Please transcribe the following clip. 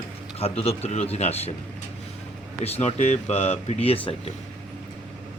খাদ্য দপ্তরের অধীনে আসেন। It's not a PDS item.